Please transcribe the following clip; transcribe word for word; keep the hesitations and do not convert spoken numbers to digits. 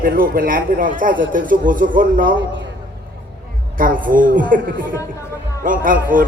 เป็นลูกเป็นหลานพี่น้องชาวสตึกสุภูสุคนน้อง กังฟู น้องกังฟู。